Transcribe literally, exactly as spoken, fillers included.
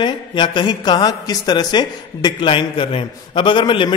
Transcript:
हैं या कहीं कहां किस तरह से डिक्लाइन कर रहे हैं। अब अगर मैं लिमिट